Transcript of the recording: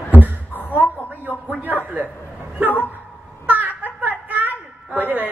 คล้องกว่าไม่ยมคุณเยอะเลย หนูปากมันเปิดกัน เหมือนยังไง